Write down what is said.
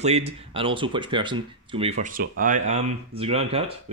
Played, and also which person is going to be first. So I am the Grand Cat.